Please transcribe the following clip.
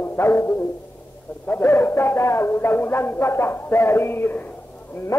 ثوبه ارتدى، ولولا انفتح تاريخ.